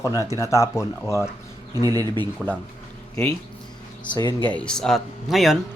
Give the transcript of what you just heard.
Ko na tinatapon o at inililibing ko lang. Okay? So yun guys. At ngayon,